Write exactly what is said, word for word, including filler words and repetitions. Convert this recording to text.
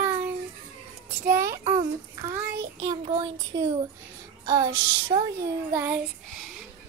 Guys, today um I am going to uh show you guys.